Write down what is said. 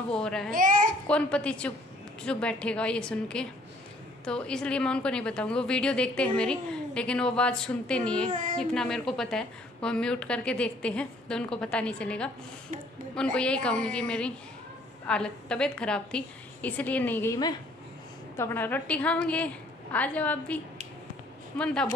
वो हो रहा है, कौन पति चुप चुप बैठेगा ये सुन के। तो इसलिए मैं उनको नहीं बताऊंगी। वो वीडियो देखते हैं मेरी, लेकिन वो आवाज़ सुनते नहीं है, इतना मेरे को पता है। वो म्यूट करके देखते हैं तो उनको पता नहीं चलेगा। उनको यही कहूँगी कि मेरी हालत, तबीयत ख़राब थी, इसलिए नहीं गई मैं। तो अपना रोटी खाऊंगे, आ जाओ आप भी। मन था।